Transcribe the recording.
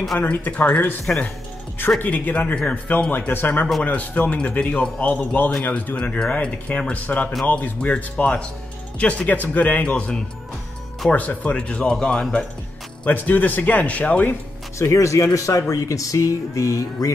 Underneath the car here, it's kind of tricky to get under here and film like this. I remember when I was filming the video of all the welding I was doing under here, I had the camera set up in all these weird spots just to get some good angles, and of course that footage is all gone, but let's do this again, shall we? So here's the underside where you can see the